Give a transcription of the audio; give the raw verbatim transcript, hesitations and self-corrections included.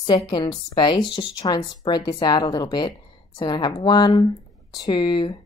Second space, just try and spread this out a little bit. So I'm gonna have one, two,